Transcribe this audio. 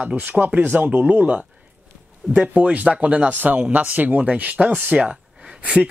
Com a prisão do Lula, depois da condenação na segunda instância, fica